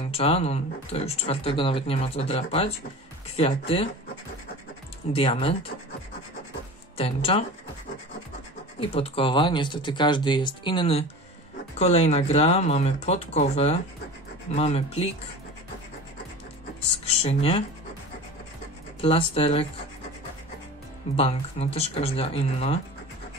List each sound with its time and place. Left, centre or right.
0.1 s speech: left
5.1 s speech: left
7.0 s speech: left
8.7 s speech: left
17.1 s speech: left
18.9 s speech: left
21.2 s speech: left